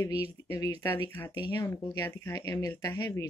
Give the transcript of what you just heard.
वीरता दिखाते हैं उनको क्या दिखाई मिलता है? वीर।